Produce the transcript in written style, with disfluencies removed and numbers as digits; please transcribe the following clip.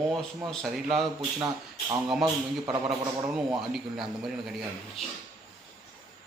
மோசமாக சரியில்லாத போச்சுன்னா அவங்க அம்மாவுக்கு நெஞ்சு பட பட பட படன்னு அடிக்கும் இல்லையா, அந்த மாதிரி எனக்கு அடிக்க ஆரம்பிச்சிச்சு.